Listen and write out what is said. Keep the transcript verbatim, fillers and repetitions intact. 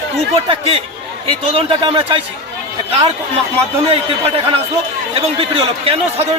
উপরটা কে, এই তদন্তটাকে আমরা চাইছি। কার মা- মাধ্যমে এই তিরপালটা এখানে আসলো এবং বিক্রি হলো, কেন সাধারণ।